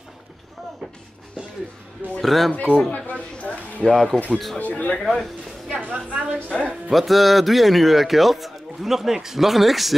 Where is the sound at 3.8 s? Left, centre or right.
Centre.